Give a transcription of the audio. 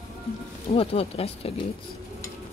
Вот-вот расстегивается.